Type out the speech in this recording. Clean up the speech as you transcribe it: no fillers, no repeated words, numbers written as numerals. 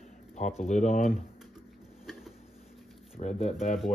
Pop the lid on, thread that bad boy.